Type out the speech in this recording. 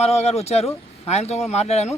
గారు వచ్చారు, ఆయనతో కూడా మాట్లాడాను.